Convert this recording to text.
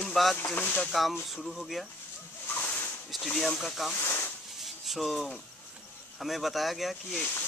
बाद ज़मीन का काम शुरू हो गया, स्टेडियम का काम। सो हमें बताया गया कि।